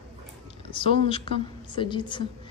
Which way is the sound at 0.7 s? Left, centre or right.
Centre.